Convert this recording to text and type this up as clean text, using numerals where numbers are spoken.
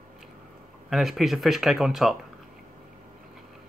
And there's a piece of fish cake on top.